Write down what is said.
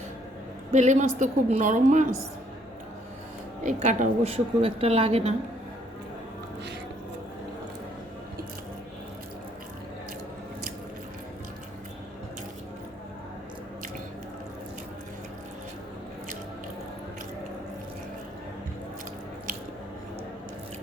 বেলে মাছ তো খুব নরম মাছ, এই কাটা অবশ্য খুব একটা লাগে না।